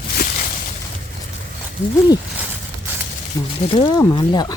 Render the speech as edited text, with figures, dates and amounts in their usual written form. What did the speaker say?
อุ้ย หมานแล้วเด้อ หมานแล้ว